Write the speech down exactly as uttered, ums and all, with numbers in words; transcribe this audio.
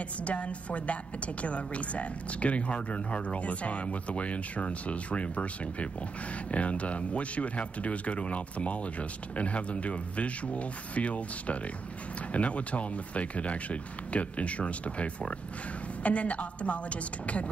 It's done for that particular reason. It's getting harder and harder all the time Is it? with the way insurance is reimbursing people. And um, what she would have to do is go to an ophthalmologist and have them do a visual field study. And that would tell them if they could actually get insurance to pay for it. And then the ophthalmologist could